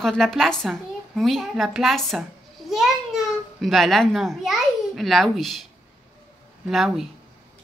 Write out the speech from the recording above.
Encore de la place? Oui, la place. Non. Bah là, non. Là, oui. Là, oui.